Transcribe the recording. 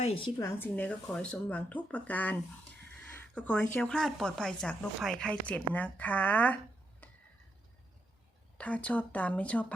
คิดหวังสิ่งใดก็ขอให้สมหวังทุกประการ ก็ขอให้แคล้วคลาดปลอดภัยจากโรคภัยไข้เจ็บนะคะ ถ้าชอบตามไม่ชอบ